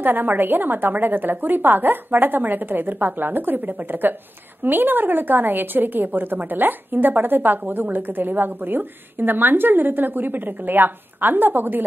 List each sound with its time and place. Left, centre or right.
0.0 s a woman's voice: right